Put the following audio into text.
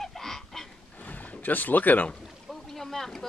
Just look at him. Open your mouth.